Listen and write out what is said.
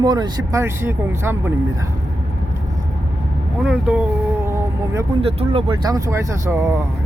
오늘은 18시 03분입니다. 오늘도 뭐 몇 군데 둘러볼 장소가 있어서.